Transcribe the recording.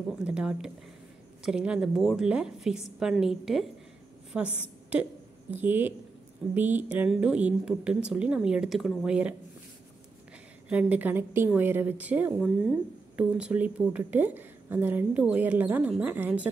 அந்த டாட்டு, சரிங்களா? அந்த போர்டில் ஃபிக்ஸ் பண்ணிவிட்டு first A B ரெண்டும் இன்புட்டுன்னு சொல்லி நம்ம எடுத்துக்கணும். ஒயரை ரெண்டு கனெக்டிங் ஒயரை வச்சு 1 2ன்னு சொல்லி போட்டுட்டு அந்த ரெண்டு ஒயரில் தான் நம்ம ஆன்சர்.